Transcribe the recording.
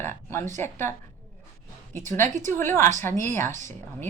মানুষে একটা কিছু না কিছু হলেও আশা নিয়েই আসে। আমি।